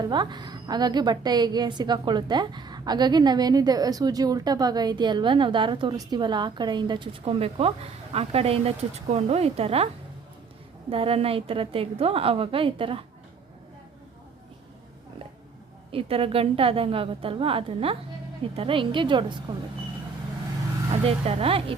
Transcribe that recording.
ಅಲ್ವಾ, ಹಾಗಾಗಿ ಬಟ್ಟೆಗೆ ಸಿಗಾಕೊಳ್ಳುತ್ತೆ. ಹಾಗಾಗಿ ನಾವೇನಿದೆ ಸೂಜಿ ಉಲ್ಟಾ ಭಾಗ ಇದೆಯಲ್ವ, ನಾವು ದಾರ ತೋರಿಸ್ತೀವಲ್ಲ, ಆ ಕಡೆಯಿಂದ ಚುಚ್ಕೊಬೇಕು. ಆ ಕಡೆಯಿಂದ ಚುಚ್ಕೊಂಡು ಈ ಥರ ದಾರನ ಈ ಥರ ತೆಗೆದು ಆವಾಗ ಈ ಥರ ಗಂಟಾದಂಗೆ ಆಗುತ್ತಲ್ವ, ಅದನ್ನು ಈ ಥರ ಹಿಂಗೆ ಜೋಡಿಸ್ಕೊಬೇಕು. ಅದೇ ಥರ ಈ.